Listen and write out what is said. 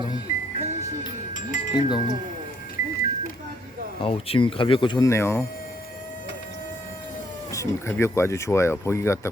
띵동. 아우, 짐 가볍고 좋네요. 짐 가볍고 아주 좋아요. 보기가 딱.